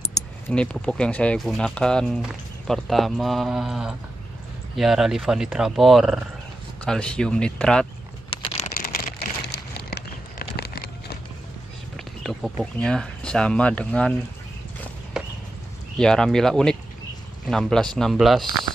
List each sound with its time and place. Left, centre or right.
0.5 s speech: centre
8.3 s a sound: centre
9.5 s a sound: left
12.0 s speech: centre
15.2 s clip-clop: centre
16.0 s speech: centre